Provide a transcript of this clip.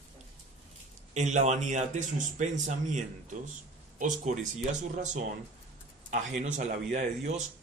En la vanidad de sus pensamientos, oscurecida su razón, ajenos a la vida de Dios,